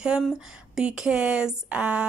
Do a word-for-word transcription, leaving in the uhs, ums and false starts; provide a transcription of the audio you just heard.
Him because uh,